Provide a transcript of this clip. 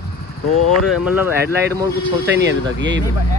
तो और मतलब हेडलाइट में और कुछ सोचा ही नहीं अभी तक, यही।